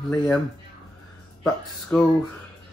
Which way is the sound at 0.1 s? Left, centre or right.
Centre.